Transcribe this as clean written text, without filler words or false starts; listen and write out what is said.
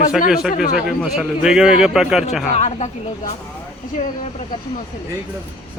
सगळे सगळे सगळे मसाले वेगळे वेगळे प्रकारचे, हा. अर्धा किलोचा, असे वेगवेगळ्या प्रकारचे मसाले.